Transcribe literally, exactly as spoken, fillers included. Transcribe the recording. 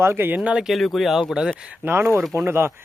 வாழ்க்கை என்னால் கேள்விக்குறி ஆகக்கூடாது, நானும் ஒரு பொண்ணு தான்.